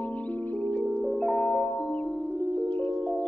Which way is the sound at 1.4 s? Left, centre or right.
Left.